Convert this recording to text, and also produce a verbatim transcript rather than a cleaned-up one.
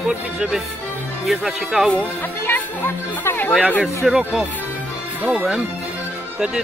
Podbić, żeby nie zaciekało, bo jak jest szeroko dołem, wtedy.